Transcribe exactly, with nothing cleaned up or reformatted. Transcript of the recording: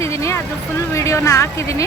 ಇದ್ದೀನಿ, ಅದು ಫುಲ್ ವಿಡಿಯೋನ ಹಾಕಿದ್ದೀನಿ.